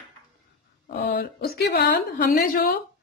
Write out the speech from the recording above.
और उसके बाद हमने जो